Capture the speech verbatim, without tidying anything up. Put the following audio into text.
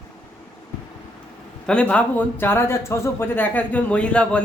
তাহলে ভাবুন, চার হাজার ছশো পঁচাত্তর এক একজন মহিলা বলে।